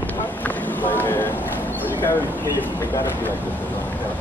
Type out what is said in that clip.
Like, man, you gotta be kidding. It gotta be like this.